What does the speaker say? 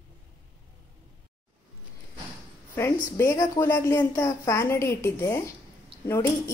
Friends, ಬೇಗ ಕೂಲಾಗಲಿ ಅಂತ fan ಅಡಿ ಇಟ್ಟಿದ್ದೆ ನೋಡಿ.